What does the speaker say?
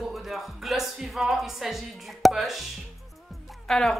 Odeur. Gloss suivant, il s'agit du Posh. Alors